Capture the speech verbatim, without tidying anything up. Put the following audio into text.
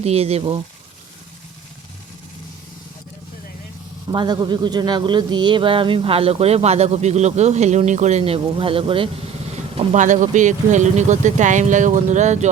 দিয়ে দেব। বাঁধাকপি কুচোনাগুলো দিয়ে এবার আমি ভালো করে বাঁধাকপিগুলোকেও হেলুনি করে নেব। ভালো করে বাঁধাকপির একটু হেলুনি করতে টাইম লাগে বন্ধুরা।